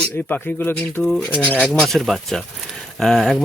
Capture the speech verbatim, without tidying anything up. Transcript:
এই পাখিগুলো কিন্তু এক মাসের বাচ্চা, এক।